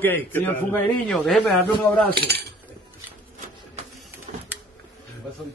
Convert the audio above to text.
Señor Fungairiño, déjeme darle un abrazo.